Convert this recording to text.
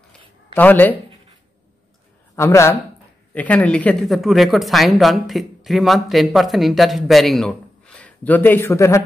তাহলে আমরা এখানে লিখে দিতে to record signed on 3 month 10% interest bearing note. যদি এই সুদের হার